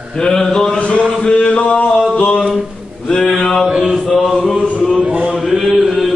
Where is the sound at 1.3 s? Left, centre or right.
Left.